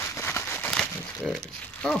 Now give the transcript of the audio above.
It is. Oh.